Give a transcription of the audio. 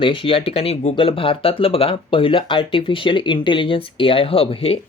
या ठिकाणी गुगल भारतातलं बघा पहिलं artificial intelligence AI hub हे.